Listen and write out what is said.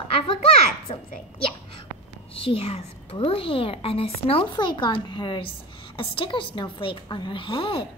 I forgot something. Yeah. She has blue hair and a snowflake on hers, a sticker snowflake on her head.